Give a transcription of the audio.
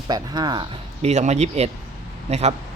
85 ปี 2021 นะครับ